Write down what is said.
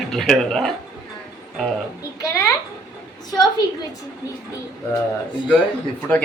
డ్రైవరా? ఇక్కడ సోఫీ కూర్చుంది. ఇంకో ఈ ఫోటో.